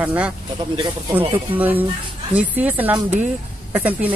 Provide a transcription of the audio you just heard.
Karena untuk mengisi senam di SMP.